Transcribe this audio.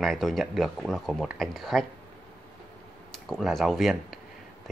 Này tôi nhận được cũng là của một anh khách, cũng là giáo viên.